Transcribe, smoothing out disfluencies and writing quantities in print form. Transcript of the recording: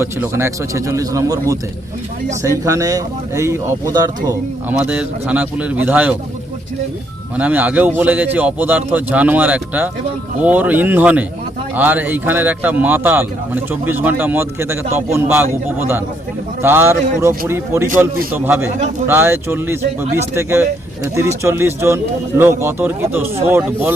হচ্ছিল ওখানে 146 নম্বর বুথে। সেইখানে এই অপদার্থ আমাদের খানাকুলের বিধায়ক, মানে আমি আগেও বলে গেছি, অপদার্থ জানোয়ার একটা, ওর ইন্ধনে আর এইখানের একটা মাতাল, মানে 24 ঘন্টা মদ খেয়ে থাকে তপন বাগ উপপ্রধান, তার পুরোপুরি পরিকল্পিতভাবে প্রায় 20 থেকে 30-40 জন লোক অতর্কিত সোট বল।